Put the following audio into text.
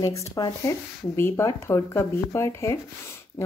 Next part है B part, third का B part है।